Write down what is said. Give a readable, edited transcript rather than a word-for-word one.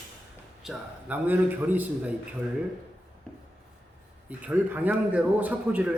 자, 나무에는 결이 있습니다. 이 결 방향대로 사포질을.